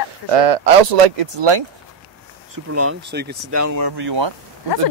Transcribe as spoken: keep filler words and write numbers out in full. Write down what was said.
Uh, I also like its length, super long, so you can sit down wherever you want. That's a